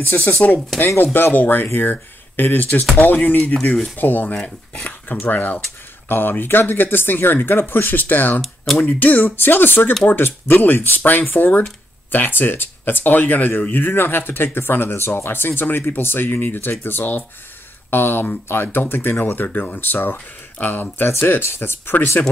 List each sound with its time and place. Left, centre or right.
0.0 s speech: left
4.3 s speech: centre
5.2 s speech: left
21.1 s speech: left